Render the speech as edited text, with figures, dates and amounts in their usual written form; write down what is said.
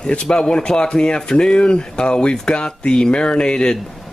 It's about 1 o'clock in the afternoon. We've got the marinated